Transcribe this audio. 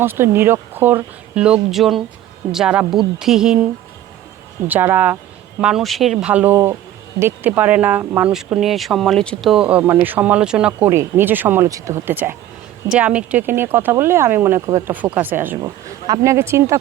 সমস্ত নিরক্ষর লোকজন, যারা বুদ্ধিহীন, যারা মানুষের ভালো দেখতে পারে না, মানুষকে নিয়ে সমালোচিত মানে সমালোচনা করে নিজে সমালোচিত হতে চায়, যে আমি একটু একে নিয়ে কথা বললে আমি মনে হয় খুব একটা ফোকাসে আসবো। আপনি আগে চিন্তা।